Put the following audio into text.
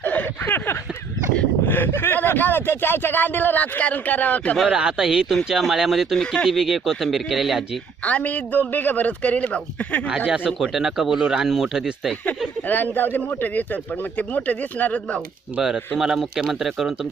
त्याला काय त्याच्या आईच्या गांधीला राजकारण करावं का? बरं, आता ही तुमच्या मळ्यामध्ये तुम्ही किती बिघे कोथिंबीर केलेली आजी? आम्ही 2 बिघा भरच करेल भाऊ. आजी, असं खोटं नका बोलू, रान मोठं दिसतंय. रान जाऊ दे, मोठं दिसत, पण मग ते मोठं दिसणारच भाऊ. बरं, तुम्हाला मुख्यमंत्री करून तुमच्या.